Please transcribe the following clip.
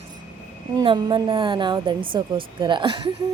ನಮ್ಮನ್ನು ನಾವು ದಂಡಿಸೋಕ್ಕೋಸ್ಕರ.